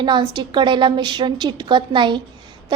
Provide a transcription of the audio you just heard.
Nonstick कढईला मिश्रण चिटकत नाही. तर